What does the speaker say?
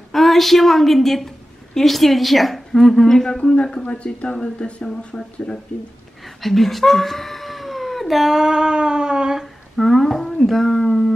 Și eu m-am gândit. Eu știu deja. Cred că acum dacă v-ați uitat, vă dați seama foarte rapid. Hai bine, citiți. Da. Ah, da.